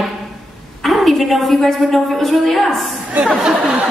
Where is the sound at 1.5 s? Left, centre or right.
Centre.